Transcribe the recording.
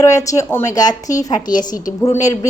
রয়েছে omega-3 fatty acid, ভ্রূণের।